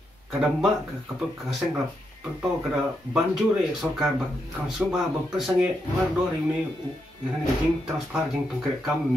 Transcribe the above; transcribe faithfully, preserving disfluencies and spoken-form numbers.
Kada mak ka seng ka penpau kada banjur e sarkar ba kan suba ba persange mardor ini yang jing transfer jing pengkrek kam.